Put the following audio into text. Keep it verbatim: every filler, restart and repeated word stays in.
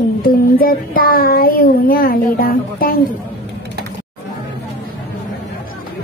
തുഞ്ചത്തായി ഊഞ്ഞാലിടാം. Thank you.